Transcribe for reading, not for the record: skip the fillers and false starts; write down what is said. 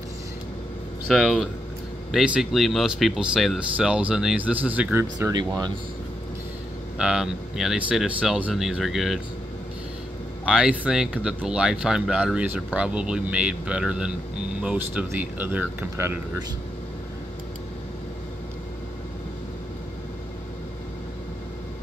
So basically, most people say the cells in these, this is a Group 31. Yeah, they say the cells in these are good. I think that the LiTime batteries are probably made better than most of the other competitors.